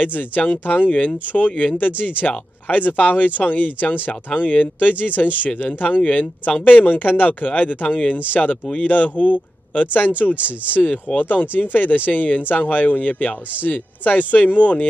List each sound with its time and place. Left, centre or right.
0.0 s speech: left
10.3 s speech: right
11.1 s speech: left